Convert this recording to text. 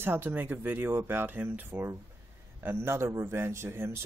Have to make a video about him for another revenge to him.